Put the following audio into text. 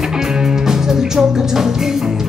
Said the joker to the thief.